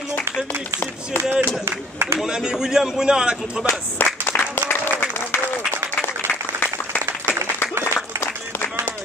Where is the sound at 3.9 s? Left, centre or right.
Left.